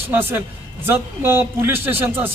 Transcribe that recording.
असेल, जत पोलीस स्टेशनचा.